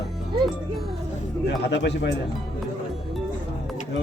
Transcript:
हातापाशी पाहिजे.